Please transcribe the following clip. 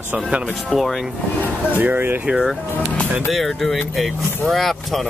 So I'm kind of exploring the area here, and they are doing a crap ton